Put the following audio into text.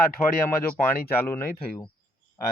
અઠવાડિયામાં જો પાણી ચાલુ નહીં થયું.